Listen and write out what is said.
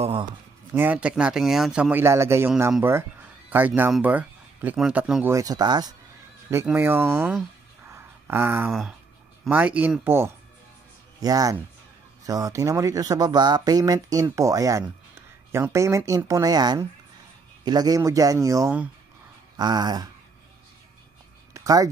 Ngayon, check natin ngayon saan mo ilalagay yung number, card number. Click mo ng tatlong guhit sa taas. Click mo yung My Info. Yan. So, tingnan mo dito sa baba, payment info. Ayan. Yung payment info na yan, ilagay mo dyan yung card.